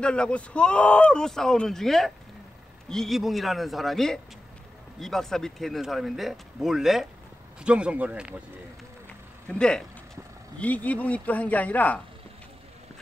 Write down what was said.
되려고 서로 싸우는 중에 이기붕이라는 사람이 이 박사 밑에 있는 사람인데 몰래 부정선거를 한 거지. 근데 이기붕이 또 한 게 아니라.